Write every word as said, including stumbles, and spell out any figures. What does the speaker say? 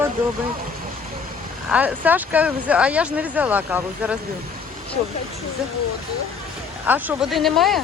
Подобається. А Сашка, взя- а я ж не взяла каву, зараз дивлюсь. Що? Хочу воду. А що, води немає?